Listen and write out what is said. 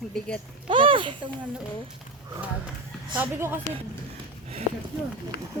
Bigat. Dapat itong ano oh. Sabi ko kasi.